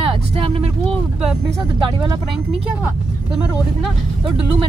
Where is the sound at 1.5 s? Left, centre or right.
Centre.